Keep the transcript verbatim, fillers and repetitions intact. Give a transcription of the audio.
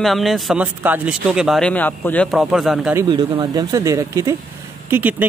में हमने समस्त काज लिस्टों के बारे में आपको जो है प्रॉपर जानकारी वीडियो के माध्यम से दे रखी थी कि कितने।